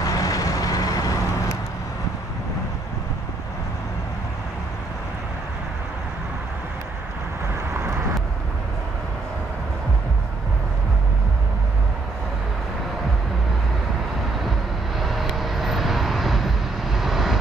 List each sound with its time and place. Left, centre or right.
0.0 s vehicle: left
15.0 s vehicle: centre